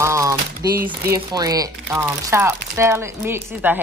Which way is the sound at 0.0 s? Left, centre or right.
Centre.